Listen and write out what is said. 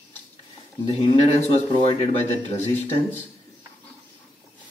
The hindrance was provided by the resistance.